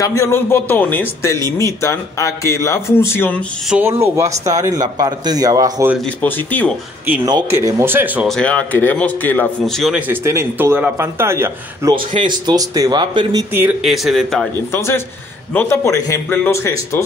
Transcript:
Cambio, los botones te limitan a que la función solo va a estar en la parte de abajo del dispositivo y no queremos eso, o sea, queremos que las funciones estén en toda la pantalla. Los gestos te va a permitir ese detalle. Entonces, nota por ejemplo en los gestos.